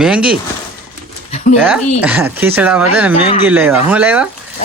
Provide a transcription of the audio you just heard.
Maggi? હે? ખીચડામાં છે ને મેગી લાવ્યા. હું લાવ્યા?